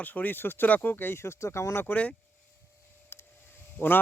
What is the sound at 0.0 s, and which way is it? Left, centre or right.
A man's voice, left.